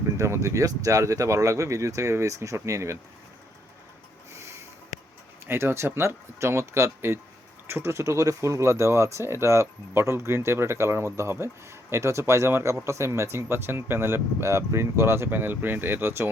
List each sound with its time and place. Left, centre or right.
0.2 s speech: right
5.5 s speech: right